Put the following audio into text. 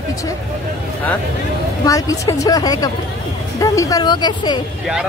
पीछे? हाँ? तुम्हारे पीछे जो है कपड़े डमी पर वो कैसे?